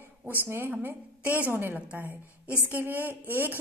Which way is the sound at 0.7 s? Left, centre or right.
Right.